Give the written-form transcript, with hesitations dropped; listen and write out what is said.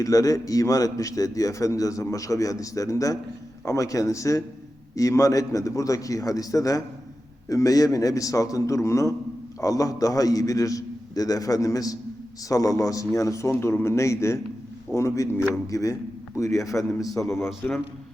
Birileri iman etmişti diyor Efendimiz Aleyhisselam başka bir hadislerinde, ama kendisi iman etmedi. Buradaki hadiste de Ümeyye bin Ebi Salt'ın durumunu Allah daha iyi bilir dedi Efendimiz sallallahu aleyhi ve sellem. Yani son durumu neydi onu bilmiyorum gibi buyuruyor Efendimiz sallallahu aleyhi ve sellem.